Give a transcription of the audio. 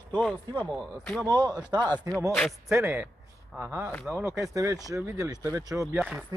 Što snimamo? Snimamo šta? Snimamo scene. Aha, za ono kaj ste već vidjeli, što je već objavljeno.